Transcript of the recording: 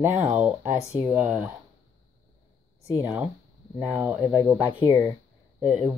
Now, as you see now if I go back here, it